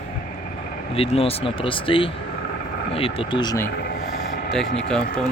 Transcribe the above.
Відносно простий, ну і потужний. Техніка повна.